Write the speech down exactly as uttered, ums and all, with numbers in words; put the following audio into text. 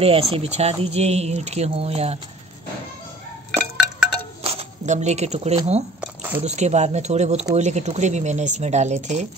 ऐसे बिछा दीजिए, ईंट के हों या गमले के टुकड़े हों। और उसके बाद में थोड़े बहुत कोयले के टुकड़े भी मैंने इसमें डाले थे।